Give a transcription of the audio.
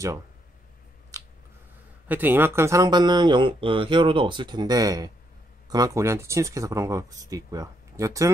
하여튼 이만큼 사랑받는 히어로도 없을 텐데 그만큼 우리한테 친숙해서 그런 걸 수도 있고요. 여튼.